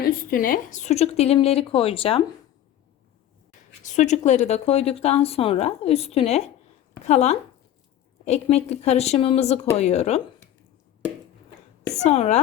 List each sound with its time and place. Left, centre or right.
0.0 s speech: left
3.8 s speech: left
11.9 s speech: left